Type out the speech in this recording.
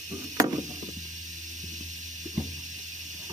(no speech)